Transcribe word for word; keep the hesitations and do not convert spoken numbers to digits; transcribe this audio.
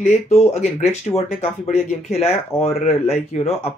तो again Greg Stewart ने काफी बढ़िया गेम खेला है और like you know.